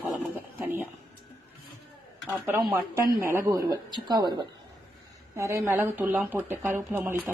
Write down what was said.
குழம்புங்க தனியாக. அப்புறம் மட்டன் மிளகு வறுவல், சுக்கா வறுவல், நிறைய மிளகு தூள்லாம் போட்டு கருவேப்பிலை மல்லி.